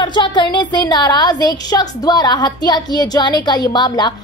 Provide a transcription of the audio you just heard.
चर्चा करने से नाराज एक शख्स द्वारा हत्या किए जाने का ये मामला।